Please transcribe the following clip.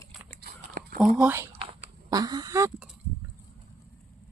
โอ้ย ป๊าด